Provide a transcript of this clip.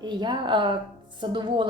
І я задоволена.